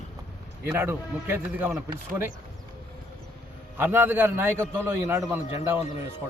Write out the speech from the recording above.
ఈనాడు ముఖ్య అతిథిగా మనం పిలుచుకొని హర్నాథ్ గారి నాయకత్వంలో ఈనాడు మనం జెండా వందనం వేసుకోవడం.